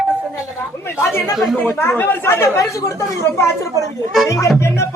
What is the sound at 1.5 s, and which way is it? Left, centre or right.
Music, left.